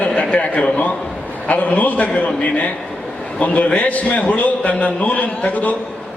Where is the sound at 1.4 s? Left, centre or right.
Left.